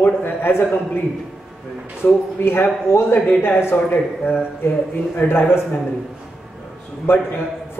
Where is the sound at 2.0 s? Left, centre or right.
Left.